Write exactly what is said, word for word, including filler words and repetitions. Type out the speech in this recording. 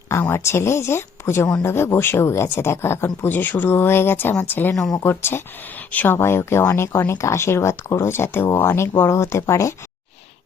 আমার ছেলে এই যে পুজো মণ্ডপে বসেও গেছে। দেখো এখন পুজো শুরু হয়ে গেছে, আমার ছেলে নমো করছে। সবাই ওকে অনেক অনেক আশীর্বাদ করো যাতে ও অনেক বড় হতে পারে।